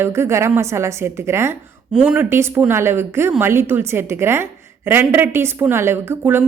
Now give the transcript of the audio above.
அளவுக்கு கரம் மசாலா சேர்த்துக்கிறேன். 3 டீஸ்பூன் அளவுக்கு மல்லித்தூள் சேர்த்துக்கிறேன். 2.5 டீஸ்பூன் அளவுக்கு குழம்பு.